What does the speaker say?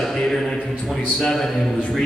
Theater in 1927 and was